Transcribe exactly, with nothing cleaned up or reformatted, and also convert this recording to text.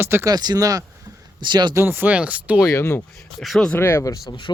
Така ціна. Зараз Донфенг стоїть, ну, що з реверсом, що.